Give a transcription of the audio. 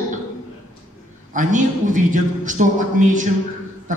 Они увидят, что отмечен.